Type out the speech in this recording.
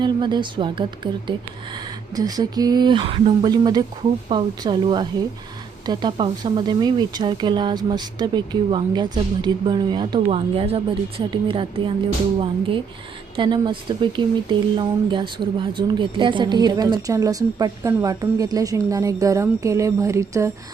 चॅनलमध्ये स्वागत करते. जसं की डोंबिवलीमध्ये खूप पाऊस चालू आहे, तर आता पावसामध्ये मी विचार केला आज मस्तपैकी वांग्याचं भरीत बनवूया. तर वांग्याच्या भरीतसाठी मी रात्री आणले होते वांगे, त्यांना मस्तपैकी मी तेल लावून गॅसवर भाजून घेतले. त्यासाठी हिरव्या मिरच्या, लसूण पटकन वाटून घेतले, शेंगदाणे गरम केले, भरीचं.